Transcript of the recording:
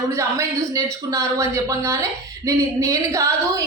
గురించి అమ్మాయిని చూసి నేర్చుకున్నారు అని చెప్పంగానే నేను కాదు.